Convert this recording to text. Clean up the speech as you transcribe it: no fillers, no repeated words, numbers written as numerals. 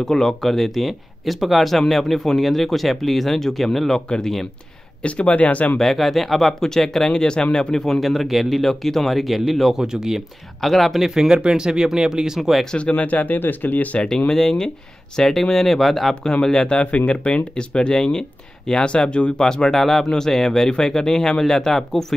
को लॉक कर देते हैं। इस प्रकार से हमने अपने फ़ोन के अंदर कुछ एप्लीकेशन है जो कि हमने लॉक कर दिए हैं। इसके बाद यहाँ से हम बैक आते हैं। अब आपको चेक कराएंगे, जैसे हमने अपने फ़ोन के अंदर गैलरी लॉक की तो हमारी गैलरी लॉक हो चुकी है। अगर आप अपने फिंगरप्रिंट से भी अपनी एप्लीकेशन को एक्सेस करना चाहते हैं तो इसके लिए सेटिंग में जाएंगे। सेटिंग में जाने के बाद आपको यहाँ मिल जाता है फिंगरप्रिंट, इस पर जाएंगे। यहाँ से आप जो भी पासवर्ड डाला आपने उसे वेरीफाई करनी है। यहाँ मिल जाता है आपको।